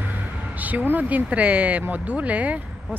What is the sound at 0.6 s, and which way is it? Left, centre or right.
Speech, right.